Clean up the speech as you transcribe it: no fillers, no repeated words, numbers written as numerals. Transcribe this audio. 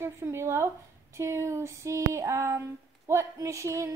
Description below to see what machine.